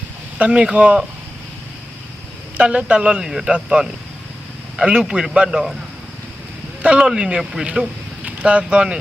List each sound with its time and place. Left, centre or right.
0.3 s speech: centre
2.6 s speech: right
6.8 s speech: centre